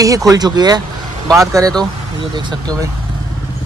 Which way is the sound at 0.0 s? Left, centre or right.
Centre.